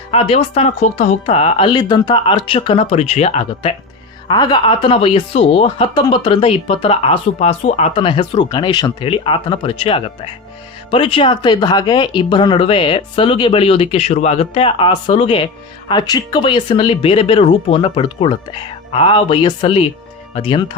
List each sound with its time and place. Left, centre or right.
0.1 s speech: left